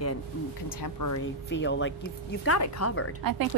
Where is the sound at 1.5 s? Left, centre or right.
Left.